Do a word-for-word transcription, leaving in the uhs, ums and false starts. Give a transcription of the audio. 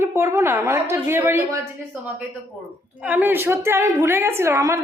পরবো না? আমার একটা বিয়ে বাড়ি। তোমার জিনিস তোমাকেই তো পরবো। আমি সত্যি আমি ভুলে গেছিলাম আমার।